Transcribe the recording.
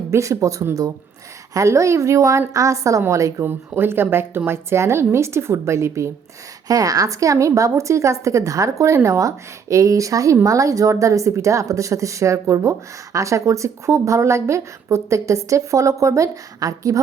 বেশি পছন্দ। Hello everyone, আসসালামু আলাইকুম। Welcome back to my channel Mishti food by Lipi. হ্যাঁ, আজকে আমি বাবুর্চির কাছ থেকে ধার করে নেওয়া এই শাহি মালাই জর্দা রেসিপিটা আপনাদের সাথে শেয়ার করব। আশা করছি খুব ভালো লাগবে। প্রত্যেকটা স্টেপ ফলো করবেন আর কীভাবে।